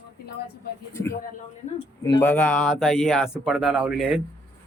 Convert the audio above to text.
बघा, आता हे असं पडदा लावलेले आहेत.